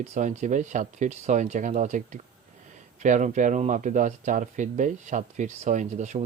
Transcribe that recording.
6 inch by 7 fit 6 ইঞ্চি। এখানে দেওয়া আছে একটি প্রেয়ার রুম। মাপটি দেওয়া আছে 4 feet by 7 fit 6 ইঞ্চি। দর্শক।